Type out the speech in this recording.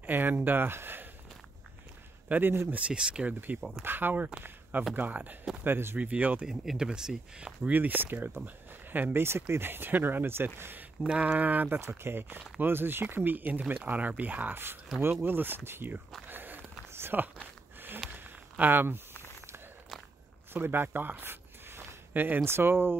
And that intimacy scared the people. The power of God that is revealed in intimacy really scared them. And basically they turned around and said, nah, that's okay. Moses, you can be intimate on our behalf, and we'll listen to you. So they backed off. And so